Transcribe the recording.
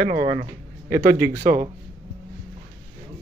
O ano? Ito jigsaw.